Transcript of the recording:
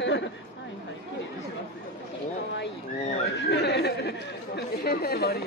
はいはい、綺麗にしますよ。かわいい。お。座り。